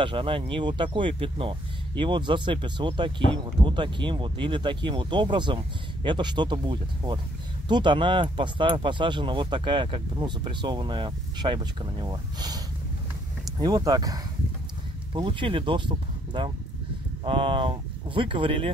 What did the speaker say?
Она не вот такое пятно. И вот зацепится вот таким вот, вот таким вот или таким вот образом, это что-то будет. Вот. Тут она посажена вот такая, как бы, ну, запрессованная шайбочка на него. И вот так. Получили доступ, да. Выковырили.